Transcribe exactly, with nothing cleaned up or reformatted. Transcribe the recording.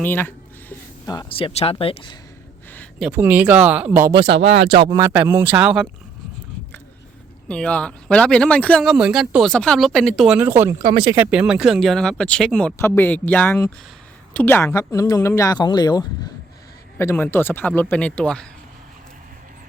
นี้นะ ก็เสียบชาร์จไว้ เดี๋ยวพรุ่งนี้ก็บอกบริษัทว่าจะออกประมาณแปดโมงเช้าครับ นี่ก็เวลาเปลี่ยนน้ำมันเครื่องก็เหมือนกันตรวจสภาพรถเป็นในตัวนะทุกคนก็ไม่ใช่แค่เปลี่ยนน้ำมันเครื่องเดียวนะครับ ก็เช็คหมดผ้าเบรกยาง ทุกอย่างครับ น้ำยงน้ำยาของเหลว ก็จะเหมือนตรวจสภาพรถไปในตัว